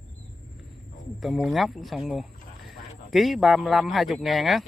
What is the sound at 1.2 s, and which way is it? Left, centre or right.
Speech, centre.